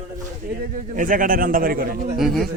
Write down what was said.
এই জায়গাটা রান্দাবাড়ি করে।